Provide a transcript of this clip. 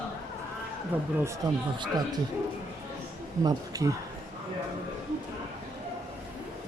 Dobrostan, warsztaty, mapki.